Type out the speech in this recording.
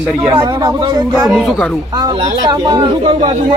અંદર ગયા. રાજીનામું છે ત્યારે હું શું કરું? આ ઉત્સાહમાં.